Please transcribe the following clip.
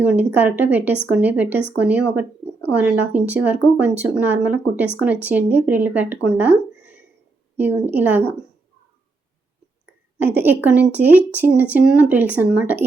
ఇదిగోండి, ఇది కరెక్ట్గా పెట్టేసుకోండి. పెట్టేసుకొని ఒక 1.5 ఇంచ్ వరకు కొంచెం నార్మల్గా కుట్టేసుకొని వచ్చేయండి, ప్రిల్లు పెట్టకుండా. ఇదిగోండి ఇలాగా. అయితే ఇక్కడ నుంచి చిన్న చిన్న ప్రిల్స్ అనమాట.